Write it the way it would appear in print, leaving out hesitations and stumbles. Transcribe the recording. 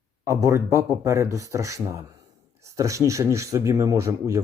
А боротьба попереду страшна, страшніша, ніж собі ми можемо уявити.